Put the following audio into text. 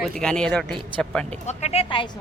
కానీ ఏదో ఒకటి చెప్పండి. ఒక్కటే తాయసం.